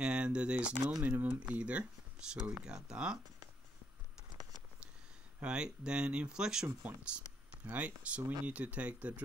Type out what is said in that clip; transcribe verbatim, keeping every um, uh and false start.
And there is no minimum either, so we got that. Right, then inflection points, right? So we need to take the